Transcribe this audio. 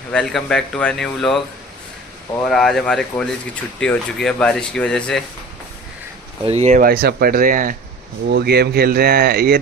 Welcome back to my new vlog. और आज हमारे कॉलेज की छुट्टी हो चुकी है बारिश की वजह से। और ये भाई साहब पढ़ रहे हैं, वो गेम खेल रहे हैं। ये।